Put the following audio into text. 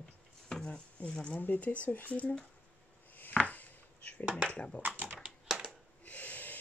Il va m'embêter ce film. Je vais le mettre là-bas.